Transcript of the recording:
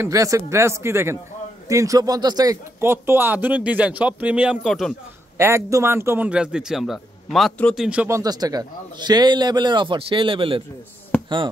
Dress কি দেখেন, 350 টাকা, কত আধুনিক ডিজাইন, সব প্রিমিয়াম কটন, একদম আনকমন ড্রেস দিচ্ছি আমরা মাত্র 350 টাকা। সেই লেভেলের অফার, সেই লেভেলের। হ্যাঁ।